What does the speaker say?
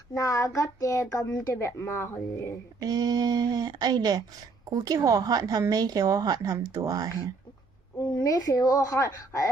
Naga te gam te bep ma ho. Ahile, Kuki ho hat ham, Meitei ho hat ham tua hi? Meitei ho hat,